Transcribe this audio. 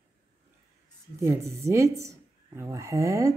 ديال الزيت، واحد.